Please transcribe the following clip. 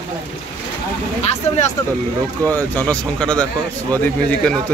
তো লোক জনসংখ্যাটা দেখো, শুভদীপ মিউজিকের নতুন।